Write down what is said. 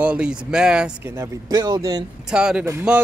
All these masks in every building. I'm tired of the mug.